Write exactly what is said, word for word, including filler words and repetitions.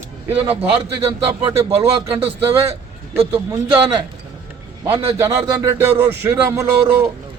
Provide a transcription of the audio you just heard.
ಇದನ್ನು ಭಾರತೀಯ ಜನತಾ ಪಾರ್ಟಿ ಬಲವಾಗಿ ಖಂಡಿಸ್ತೇವೆ. ಇವತ್ತು ಮುಂಜಾನೆ ಮಾನ್ಯ ಜನಾರ್ದನ್ ರೆಡ್ಡಿ ಅವರು, ಶ್ರೀರಾಮುಲು ಅವರು.